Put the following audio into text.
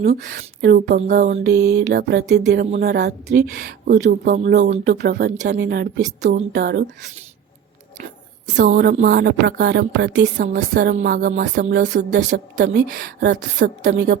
రూపంగా ఉండి ఇలా ప్రతి దినమున రాత్రి రూపంలో ఉంటూ ప్రపంచాన్ని నడిపిస్తూ ఉంటారు. సౌరమాన ప్రకారం ప్రతి సంవత్సరం మాఘమాసంలో శుద్ధ సప్తమి రథసప్తమిగా.